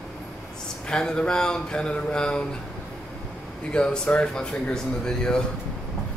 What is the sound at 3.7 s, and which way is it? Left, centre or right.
Speech, centre.